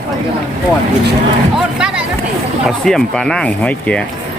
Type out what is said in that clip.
ปลาเสี่ยมปลานางหอยแกะ